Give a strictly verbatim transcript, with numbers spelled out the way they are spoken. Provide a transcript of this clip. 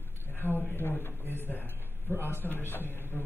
And how important is that for us to understand?